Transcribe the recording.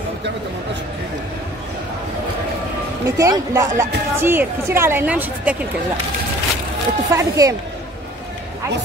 بتعمل 18 كيلو. 200؟ لا لا، كتير كتير على انها مش هتتاكل كده. لا. التفاح بكام؟